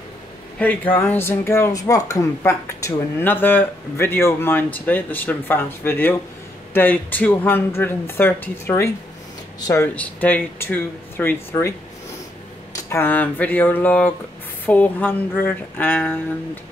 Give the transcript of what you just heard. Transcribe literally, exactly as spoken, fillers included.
Hey guys and girls, welcome back to another video of mine today, the Slim Fast video, day two hundred and thirty-three. So it's day two three three, and video log four hundred and